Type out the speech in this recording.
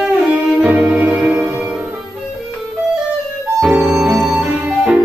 (no speech)